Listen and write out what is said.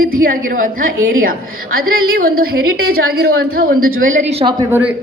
ಪ್ರಸಿದ್ಧಿಯಾಗಿರುವಂತಹ area. ಅದರಲ್ಲಿ ಒಂದು heritage ಆಗಿರುವಂತಹ ಒಂದು ಜ್ಯುವೆಲರಿ ಶಾಪ್ ಇವರು.